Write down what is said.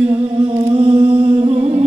Yar.